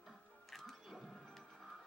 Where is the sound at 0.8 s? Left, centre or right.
Centre.